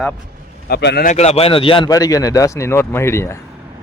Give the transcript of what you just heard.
આપણા નાનકડા ભાઈનું ધ્યાન પડી ગયું ને 10ની નોટ મળી.